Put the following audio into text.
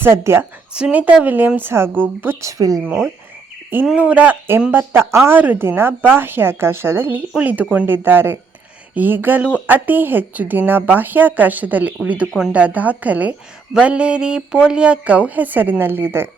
ಸದ್ಯ ಸುನೀತಾ ವಿಲಿಯಮ್ಸ್ ಹಾಗೂ Butch Wilmore 286 ದಿನ ಬಾಹ್ಯಾಕಾಶದಲ್ಲಿ ಉಳಿದುಕೊಂಡಿದ್ದಾರೆ. ಈಗಲೂ ಅತಿ ಹೆಚ್ಚು ದಿನ ಬಾಹ್ಯಾಕಾಶದಲ್ಲಿ ಉಳಿದುಕೊಂಡ ದಾಖಲೆ ವಲೇರಿ ಪೋಲ್ಯಾಕೋವ್ ಹೆಸರಿನಲ್ಲಿದೆ.